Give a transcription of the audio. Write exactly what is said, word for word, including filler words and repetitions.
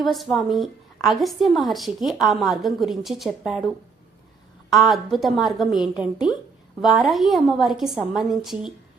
స్వామి అగస్త్య మహర్షికి ఆ మార్గం గురించి చెప్పాడు. ఆ అద్భుత మార్గం ఏంటంటే వారాహి అమ్మవారికి సంబంధించి.